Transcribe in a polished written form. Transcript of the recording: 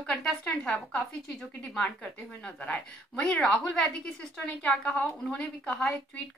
Contestant है वो काफी चीजों की डिमांड करते हुए नजर आए। वहीं राहुल वैद्य की सिस्टर ने क्या कहा, उन्होंने भी कहा, एक ट्वीट।